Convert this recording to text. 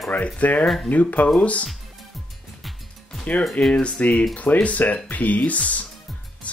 Right there, new pose. Here is the playset piece.